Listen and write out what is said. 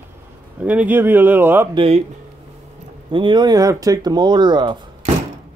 I'm going to give you a little update, and you don't even have to take the motor off.